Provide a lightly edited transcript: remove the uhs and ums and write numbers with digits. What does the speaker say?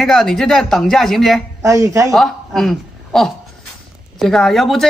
那个你就再等一下行不行？啊，也可以。好，嗯，哦，这个要不这。